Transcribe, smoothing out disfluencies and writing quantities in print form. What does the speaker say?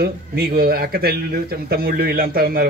మీకు అక్క తల్లులు, తమ్ముళ్ళు వీళ్ళంతా ఉన్నారు.